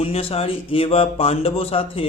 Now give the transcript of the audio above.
પુણ્યશાળી એવા પાંડવો સાથે.